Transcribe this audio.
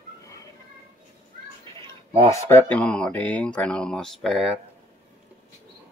MOSFET ini Mang Oding, panel MOSFET.